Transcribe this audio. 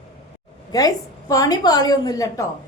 Guys, പണി പാളിയൊന്നുമില്ല കേട്ടോ.